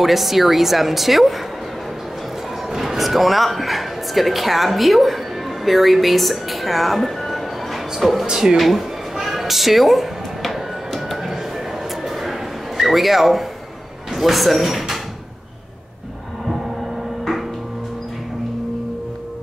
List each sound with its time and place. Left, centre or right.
0.0 s a woman's voice: centre
2.7 s a woman's voice: centre
8.3 s speech: centre
8.5 s a sound: centre
14.1 s speech: centre
17.2 s a sound: centre